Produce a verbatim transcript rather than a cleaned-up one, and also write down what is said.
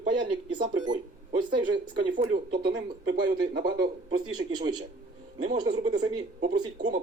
Паяльник і сам припой. Ось цей вже з каніфолю, тобто ним припаювати набагато простіше і швидше. Не можете зробити самі, попросіть кума.